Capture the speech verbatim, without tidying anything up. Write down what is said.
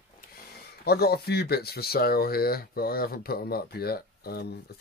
I got a few bits for sale here, but I haven't put them up yet. Um, a